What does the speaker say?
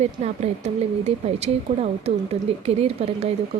ప్రయత్నంలో మీదే పైచేయి కూడా అవుతూ ఉంటుంది. కెరీర్ పరంగా ఇది ఒక